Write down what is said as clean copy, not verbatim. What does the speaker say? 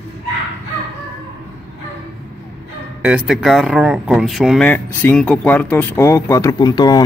Este carro consume 5 cuartos o 4.